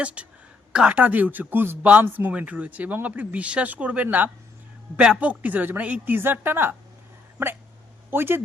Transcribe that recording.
Just কাটা দিয়ে উঠছে, গুজবাম্পস মুমেন্ট রয়েছে। এবং আপনি বিশ্বাস করবেন না, ব্যাপক টিজার হয়েছে। মানে এই টিজারটা না, মানে ওই যে।